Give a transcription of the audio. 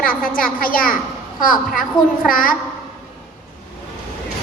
ราศจากขยะ ขอบพระคุณครับ